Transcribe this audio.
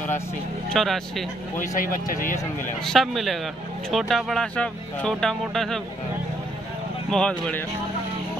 84। 84। कोई सही बच्चा चाहिए सब मिलेगा। सब मिलेगा, छोटा बड़ा सब, छोटा मोटा सब। बहुत बढ़िया।